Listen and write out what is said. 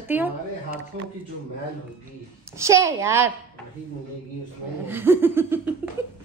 हूँ। तुम्हारे हाथों की जो मैल होगी शे यार वही मिलेगी उसमें।